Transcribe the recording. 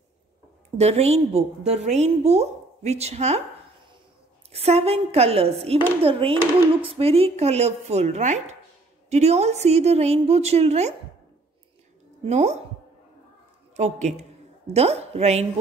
The rainbow. The rainbow which have 7 colors. Even the rainbow looks very colorful, right? Did you all see the rainbow, children? No? Okay. The rainbow.